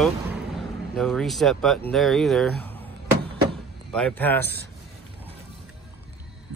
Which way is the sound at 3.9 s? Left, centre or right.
Centre.